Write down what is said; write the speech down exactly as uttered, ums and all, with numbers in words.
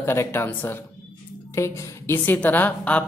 Correct answer. ठीक, इसी तरह आप।